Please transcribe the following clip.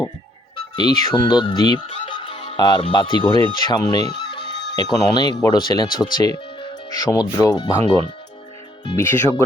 এই সুন্দর দ্বীপ আর বাতিঘরের সামনে এখন অনেক বড় চ্যালেঞ্জ হচ্ছে সমুদ্র ভাঙ্গন। বিশেষজ্ঞ।